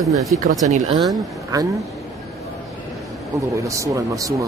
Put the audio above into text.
أخذنا فكرة الآن عن، انظروا إلى الصورة المرسومة.